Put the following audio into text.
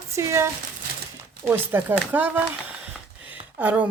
Ось така кава. Арома.